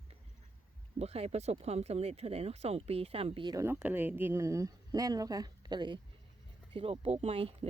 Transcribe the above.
บ่ใครประสบความสำเร็จเท่าไหร่เนาะ2 ปี3 ปีแล้วเนาะก็เลยดินมันแน่นแล้วค่ะ ก็เลย สิโลปลูกใหม่เลย